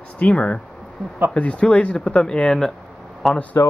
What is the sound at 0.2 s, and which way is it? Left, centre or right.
Speech, left.